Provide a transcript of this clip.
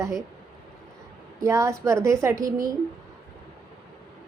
आहे. या स्पर्धेसाठी मी.